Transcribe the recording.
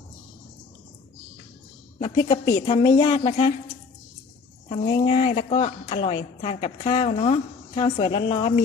น้ำพริกกะปิทำไม่ยากนะคะ ทำง่ายๆ แล้วก็อร่อยทานกับข้าวเนาะข้าวสวยร้อนๆมี